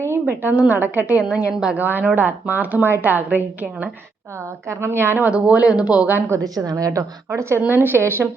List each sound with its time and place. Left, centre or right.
0.0 s a sound: right
0.4 s speech: right
1.4 s a woman's voice: centre
1.7 s speech: right
4.7 s speech: right
5.2 s speech: right
6.1 s speech: right
6.4 s a woman's voice: right
7.3 s speech: right
7.7 s speech: right